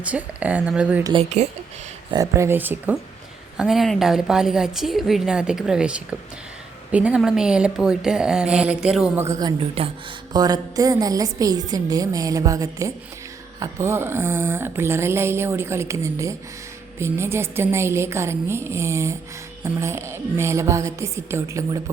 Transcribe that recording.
നമ്മൾ വീട്ടിലേക്ക് പ്രവേശിക്കും. അങ്ങനെയാണ് ഉണ്ടാവില്ല, പാല് കാച്ചി വീടിനകത്തേക്ക് പ്രവേശിക്കും. പിന്നെ നമ്മൾ മേലെ പോയിട്ട് മേലത്തെ റൂമൊക്കെ കണ്ടു കേട്ടോ. പുറത്ത് നല്ല സ്പേസ് ഉണ്ട് മേലെ ഭാഗത്ത്. അപ്പോൾ പിള്ളേരെല്ലാം അതിലേ ഓടി കളിക്കുന്നുണ്ട്. പിന്നെ ജസ്റ്റ് ഒന്ന് അതിലേ കറങ്ങി നമ്മളെ മേലെ ഭാഗത്തെ സിറ്റ് ഔട്ടിലും കൂടെ.